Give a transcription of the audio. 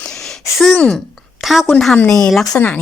ซึ่งถ้าคุณทำในลักษณะ